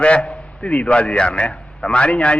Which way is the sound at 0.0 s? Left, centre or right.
Left.